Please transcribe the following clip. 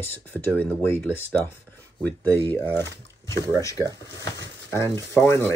For doing the weedless stuff with the Cheburashka. And finally,